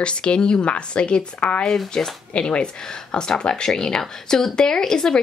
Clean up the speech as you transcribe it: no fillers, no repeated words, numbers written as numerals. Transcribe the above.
Skin, you must. Like, it's, I've just, anyways, I'll stop lecturing you now. So there is the